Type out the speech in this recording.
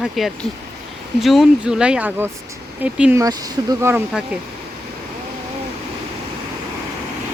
থাকে আর কি। June, July, August এই 3 মাস শুধু গরম থাকে।